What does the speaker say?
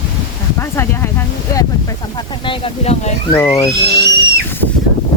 ป้าสาเดียวให้ทั้งเอื้อยเพิ่นไปสัมผัสทางในกันพี่น้องเลย โดย